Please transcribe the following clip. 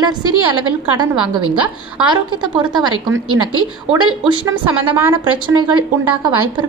சிறிய அளவில் கடன் வாங்குவீங்க. ஆரோக்கியத்தை பொறுத்த வரைக்கும் இன்னைக்கு உடல் உஷ்ணம் சம்பந்தமான பிரச்சனைகள் உண்டாக வாய்ப்பு.